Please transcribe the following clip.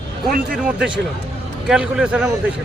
গুনতির মধ্যে ছিল না, ক্যালকুলেশনের মধ্যে ছিল।